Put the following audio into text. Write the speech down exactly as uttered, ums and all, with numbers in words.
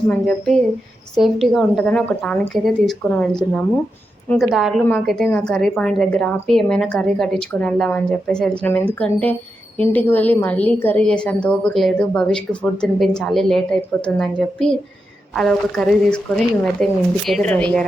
అని చెప్పి సేఫ్టీగా ఉంటుందని ఒక టానిక్ అయితే తీసుకుని వెళ్తున్నాము. ఇంకా దారిలో మాకైతే ఇంకా కర్రీ పాయింట్ దగ్గర ఆపి ఏమైనా కర్రీ కట్టించుకొని వెళ్దామని చెప్పేసి వెళ్తున్నాం. ఎందుకంటే ఇంటికి వెళ్ళి మళ్ళీ కర్రీ చేసేంత ఓపిక లేదు, భవిష్కి ఫుడ్ తినిపించాలి, లేట్ అయిపోతుందని చెప్పి అలా ఒక కర్రీ తీసుకొని మేమైతే ఇంటికైతే బయలుదేరాము.